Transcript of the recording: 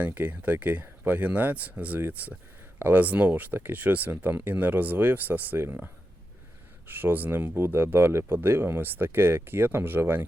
Такий пагінець звідси. Але знову ж таки, щось він там і не розвився сильно. Що з ним буде далі, подивимось. Таке, як є там живеньке.